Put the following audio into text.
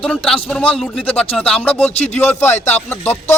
ধরুন ট্রান্সফরমার লুট নিতে পারছে না। তা আমরা বলছি ডিওয়াইএফআই, তা আপনার দপ্তর।